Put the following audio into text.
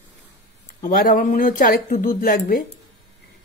আবার আমার মনে হচ্ছে আরেকটু দুধ লাগবে।